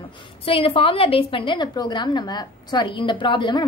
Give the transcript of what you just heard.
So இந்த formula base பண்ணி இந்த ப்ரோக்ராம் நம்ம, சாரி, இந்த ப்ராப்ளம்.